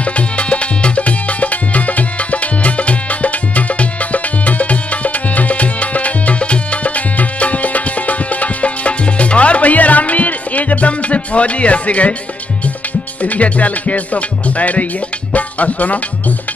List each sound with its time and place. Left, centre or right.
0.0 s music: left
13.2 s music: left